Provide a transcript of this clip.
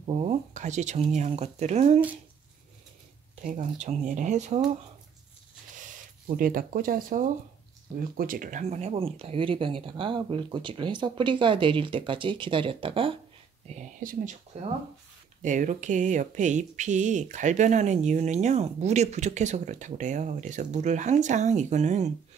그리고 가지 정리한 것들은 대강 정리를 해서 물에다 꽂아서 물꽂이를 한번 해봅니다. 유리병에다가 물꽂이를 해서 뿌리가 내릴 때까지 기다렸다가 해주면 좋고요. 네, 이렇게 옆에 잎이 갈변하는 이유는요, 물이 부족해서 그렇다고 그래요. 그래서 물을 항상 이거는